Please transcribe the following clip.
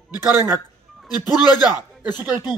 Di kareŋak. I purla ja, e sukay tu.